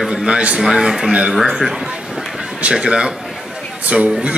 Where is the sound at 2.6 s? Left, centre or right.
Right.